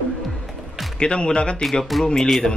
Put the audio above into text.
Kita menggunakan 30 mili teman.